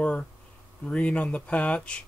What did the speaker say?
Green on the patch.